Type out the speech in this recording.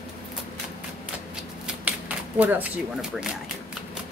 What else do you want to bring out here?